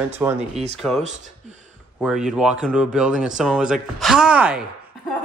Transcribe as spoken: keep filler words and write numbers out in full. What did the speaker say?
Went to on the East Coast where you'd walk into a building and someone was like, "Hi!"